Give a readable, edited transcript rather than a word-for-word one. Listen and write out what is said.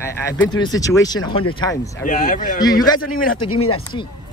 I've been through this situation 100 times. You guys don't even have to give me that seat.